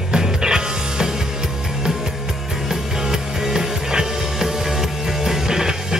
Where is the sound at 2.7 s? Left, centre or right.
Centre.